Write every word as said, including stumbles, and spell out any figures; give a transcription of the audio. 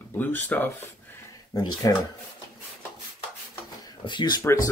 Blue stuff, and then just kind of a few spritzes.